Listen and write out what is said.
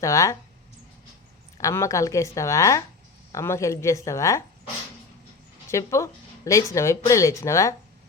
అమ్మ కలకేస్తావా? అమ్మకి హెల్ప్ చేస్తావా? చెప్పు. లేచినావా? ఇప్పుడే లేచినావా?